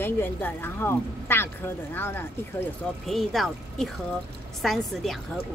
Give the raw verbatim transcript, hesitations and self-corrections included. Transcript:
圆圆的，然后大颗的，然后呢，一盒有时候便宜到一盒三十，两盒五。